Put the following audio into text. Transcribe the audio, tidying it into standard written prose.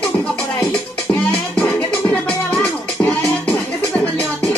Tú buscas por ahí? ¿Qué fue? ¿Qué tú miras para allá abajo? ¿Qué fue? ¿Qué se te perdió a ti?